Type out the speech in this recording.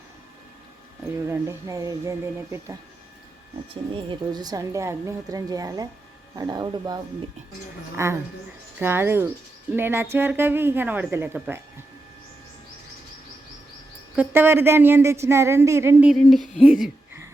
చూడండి, నైవేద్యం తినే పిట్ట వచ్చింది. ఈరోజు సండే, అగ్నిహోత్రం చేయాలి. హడావుడు బాగుంది. కాదు, నేను వచ్చే వరకు అవి కనబడతలేకపోయా. కొత్త వరి ధాన్యం తెచ్చిన, రండి రండి రండి.